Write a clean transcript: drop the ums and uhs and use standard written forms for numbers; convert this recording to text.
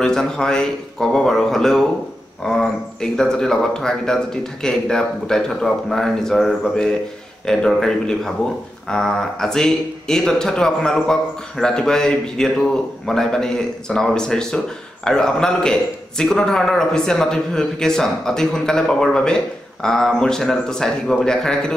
প্ৰয়োজন হয় ক'ব বাৰু, হ'লেও এইকেইটা যদি লগত থকাকেইটা যদি থাকে, এইকেইটা গোটাই থোৱাটো আপোনাৰ নিজৰ বাবে দৰকাৰী বুলি ভাবোঁ। আজি এই তথ্যটো আপোনালোকক ৰাতিপুৱাই এই ভিডিঅ'টো বনাই পানি জনাব বিচাৰিছোঁ আৰু আপোনালোকে যিকোনো ধৰণৰ অফিচিয়েল নটিফিকেশ্যন অতি সোনকালে পাবৰ বাবে মোৰ চেনেলটো চাই থাকিব বুলি আশা ৰাখিলোঁ।